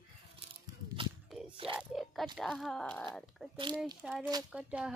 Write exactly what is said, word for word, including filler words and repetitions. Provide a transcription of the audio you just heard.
कितने सारे कटहर, कितने सारे कटहर।